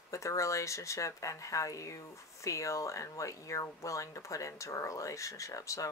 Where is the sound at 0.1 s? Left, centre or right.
Left.